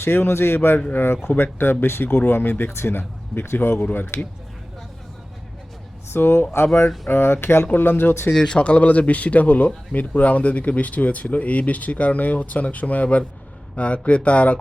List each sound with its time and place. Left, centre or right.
0.0 s a man's voice: left
1.4 s speech: left
6.1 s speech: left
7.7 s speech: left
8.3 s speech: centre